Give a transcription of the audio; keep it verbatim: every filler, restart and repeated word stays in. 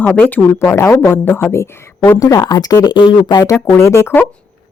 হবে, চুল পড়াও বন্ধ হবে। বন্ধুরা, আজকের এই উপায়টা করে দেখো।